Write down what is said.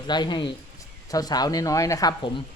ไลค์ให้ สาวๆน้อยๆนะครับผม